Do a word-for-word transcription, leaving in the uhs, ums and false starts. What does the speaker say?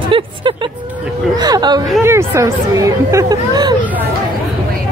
Oh, you're so sweet.